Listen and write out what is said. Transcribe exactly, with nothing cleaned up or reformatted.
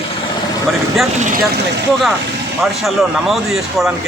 మరి విద్యార్థులు విద్యార్థులు ఎక్కువగా పాఠశాలలో నమోదు చేసుకోవడానికి.